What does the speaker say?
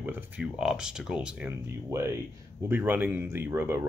With a few obstacles in the way. We'll be running the Roborock.